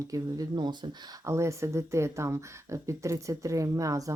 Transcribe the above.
Відносин, але сидите там під 33.